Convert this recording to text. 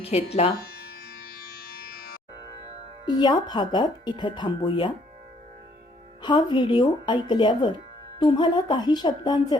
घेतला. या भागात इथं थांबूया. हा व्हिडिओ ऐकल्यावर तुम्हाला काही शब्दांचे.